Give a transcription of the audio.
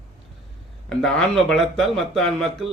அந்த ஆன்ம பலத்தால் மற்ற ஆன்மாக்கள்